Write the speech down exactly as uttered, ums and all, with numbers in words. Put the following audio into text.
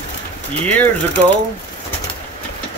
Years ago.